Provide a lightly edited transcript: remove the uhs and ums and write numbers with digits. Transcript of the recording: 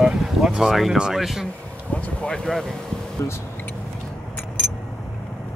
Lots of sound insulation, lots of quiet driving.